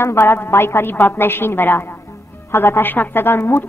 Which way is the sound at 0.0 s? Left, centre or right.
Left.